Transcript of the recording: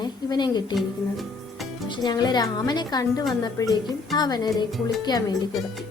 ഇവനെയും കെട്ടിയിരിക്കുന്നത്. പക്ഷെ ഞങ്ങൾ രാമനെ കണ്ടു വന്നപ്പോഴേക്കും അവനെ കുളിക്കാൻ വേണ്ടി കിടത്തി.